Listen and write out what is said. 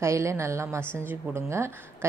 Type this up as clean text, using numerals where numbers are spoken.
கையில் நல்லா மசிஞ்சு கொடுங்க.